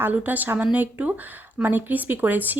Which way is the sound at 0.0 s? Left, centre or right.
Right.